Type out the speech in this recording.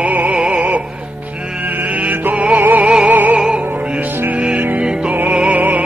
기다리신다.